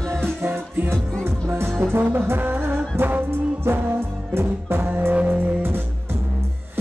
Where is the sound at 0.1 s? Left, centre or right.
Right.